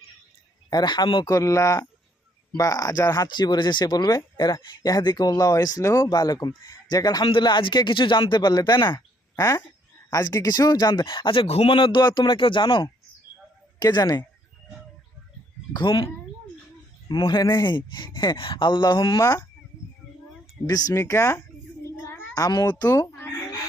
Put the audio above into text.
এরহামুকুল্লাহ, বা যার হাঁচি পড়েছে সে বলবে এরা ইয়াহদিকুল্লাহ ইসলাহু বালাকুম। যাক আলহামদুলিল্লাহ, আজকে কিছু জানতে পারলে, তাই না? হ্যাঁ, আজকে কিছু জানতে। আচ্ছা, ঘুমানোর দোয়া তোমরা কেউ জানো? কে জানে? ঘুম মনে নেই? আল্লাহুম্মা বিসমিকা আমুতু।